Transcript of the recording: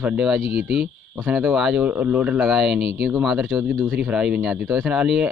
फड्डेबाजी की थी, उसने तो आज लोडर लगाया ही नहीं, क्योंकि मादर चौथ की दूसरी फरारी बन जाती। तो इसने अली।